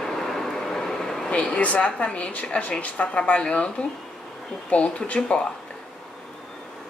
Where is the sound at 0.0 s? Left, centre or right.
Centre.